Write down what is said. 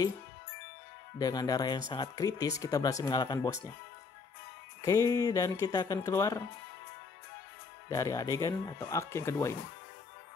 Dengan darah yang sangat kritis, kita berhasil mengalahkan bosnya. Oke, dan kita akan keluar dari adegan atau arc yang kedua ini.